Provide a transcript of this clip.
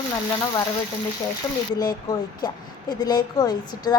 നല്ലോണം വറവിട്ടതിന് ശേഷം ഇതിലേക്ക് ഒഴിക്കുക. ഇതിലേക്ക് ഒഴിച്ചിട്ട്.